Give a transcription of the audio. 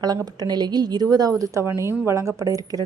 வழங்கப்பட்ட நிலையில் 20வது தவணையும் வழங்கப்பட இருக்கிறது.